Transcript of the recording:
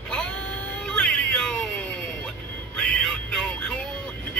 Paul Radio! Radio so cool,